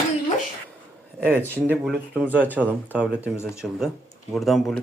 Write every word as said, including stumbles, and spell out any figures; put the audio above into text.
Buymuş. Evet, şimdi Bluetooth'umuzu açalım. Tabletimiz açıldı. Buradan Bluetooth.